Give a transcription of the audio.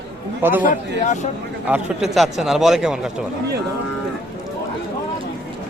কত? 68 চাচ্ছেন, আর বলে কেমন কাস্টমার?